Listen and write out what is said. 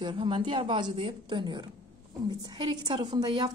Hemen diğer bağcığı da yapıp dönüyorum. Evet, her iki tarafında yap.